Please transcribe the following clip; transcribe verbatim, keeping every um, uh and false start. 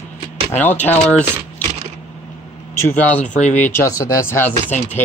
I know Tyler's two thousand three V H S of this has the same tape.